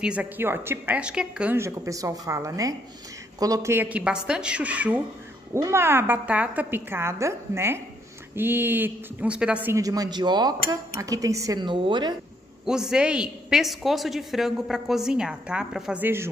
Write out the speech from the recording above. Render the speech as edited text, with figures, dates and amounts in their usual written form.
Fiz aqui, ó, tipo, acho que é canja que o pessoal fala, né? Coloquei aqui bastante chuchu, uma batata picada, né? E uns pedacinhos de mandioca, aqui tem cenoura. Usei pescoço de frango pra cozinhar, tá? Pra fazer junto.